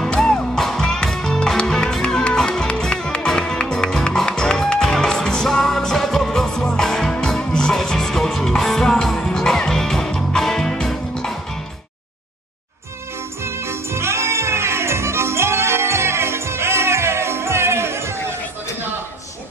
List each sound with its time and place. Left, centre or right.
0.2 s music: centre
13.4 s music: right